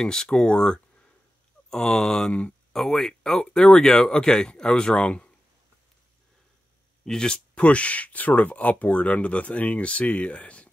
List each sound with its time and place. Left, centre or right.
0.0 s speech: centre
7.1 s speech: centre